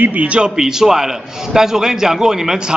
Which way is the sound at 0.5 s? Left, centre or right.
Centre.